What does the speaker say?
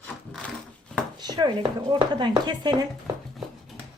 Şöyle bir de ortadan keselim.